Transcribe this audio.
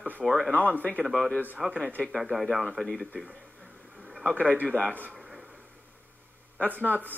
Before, and all I'm thinking about is, how can I take that guy down if I needed to? How could I do that? That's not